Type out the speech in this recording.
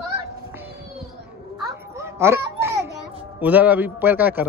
अरे उधर अभी पैर क्या कर।